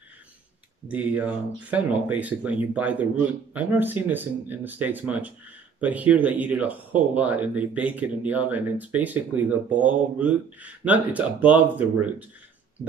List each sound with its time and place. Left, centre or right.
0.8 s speech: centre